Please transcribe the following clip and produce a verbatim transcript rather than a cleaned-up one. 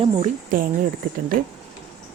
മുറി തേങ്ങ എടുത്തിട്ടുണ്ട്.